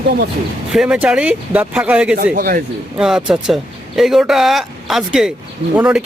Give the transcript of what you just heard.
কম আছে। ফ্রেমে চাড়ি, দাঁত ফাঁকা হয়ে গেছে। ফাঁকা হয়েছে। আচ্ছা আচ্ছা, এই গরুটা আজকে মোটামুটি।